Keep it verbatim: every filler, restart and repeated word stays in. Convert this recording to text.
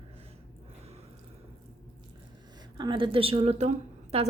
আমাদের দেশে হলো তো তাজা।